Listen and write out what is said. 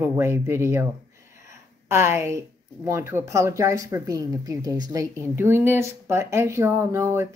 Giveaway video. I want to apologize for being a few days late in doing this, but as you all know, if